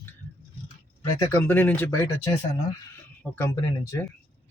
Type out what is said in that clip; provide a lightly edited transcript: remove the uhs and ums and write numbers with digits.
ఇప్పుడైతే కంపెనీ నుంచి బయట వచ్చేసాను, ఒక కంపెనీ నుంచి.